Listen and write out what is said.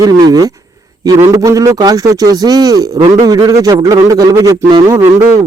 మీవే. ఈ రెండు పుంజులు కాస్ట్ వచ్చేసి రెండు విడివిడిగా చెప్పట్లేదు, రెండు కలిపి చెప్తున్నాను. రెండు.